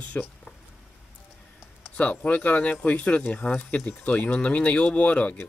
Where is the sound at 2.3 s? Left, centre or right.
Left.